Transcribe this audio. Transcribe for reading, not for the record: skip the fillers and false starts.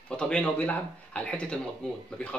فطبيعي ان هو بيلعب على حتة المضمون، ما.